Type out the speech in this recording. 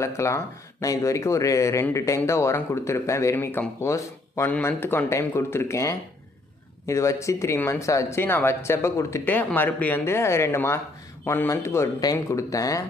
வளர்க்கலாம். நான் இது வரைக்கும் ஒரு 2 டைம் தான் உரம் கொடுத்துருப்பேன். வெர்மி கம்போஸ்ட் 1 மந்த்துக்கு 1 டைம் கொடுத்துருக்கேன். இது வச்சு 3 மந்த்ஸ் ஆச்சு. நான் வச்சப்போ கொடுத்துட்டு மறுபடியும் வந்து 1 மந்த்துக்கு ஒரு டைம் கொடுத்தேன்.